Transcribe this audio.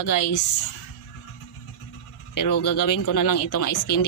Guys. Pero gagawin ko na lang itong ice candy.